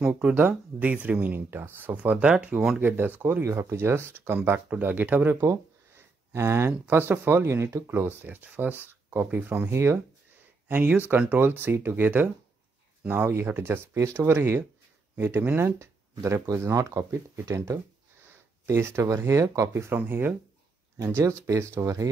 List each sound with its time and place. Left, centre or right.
0.3 s speech: right
10.7 s speech: right
21.0 s speech: right